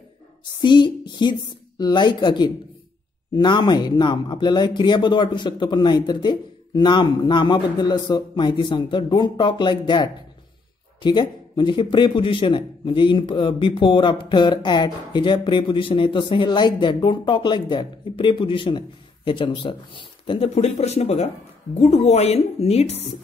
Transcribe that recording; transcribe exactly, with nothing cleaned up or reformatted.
See his like again. नाम आहे, नाम आपल्याला क्रियापद वाटू शकतं पण नाही, तर ते नाम, नामाबद्दल असं माहिती सांगतं. Don't talk like that. ठीक आहे, म्हणजे हे प्रेपोजिशन आहे, म्हणजे in before, after, at हे ज्या प्रेपोजिशन आहे तसं हे like that, don't talk like that hey preposition आहे याच्यानुसार. त्यानंतर पुढील प्रश्न बघा, good wine needs.